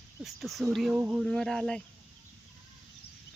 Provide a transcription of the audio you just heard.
मस्त सूर्य उगवून वर आलाय.